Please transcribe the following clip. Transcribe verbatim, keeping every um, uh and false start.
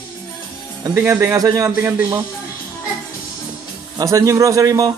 Anting-anting, asan yung anting-anting mo? Asan yung rosary mo?